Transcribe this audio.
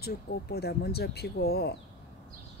꽃보다 먼저 피고.